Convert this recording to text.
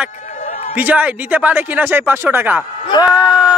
বিজয় নিতে পারে কিনা সেই 500 টাকা। ও।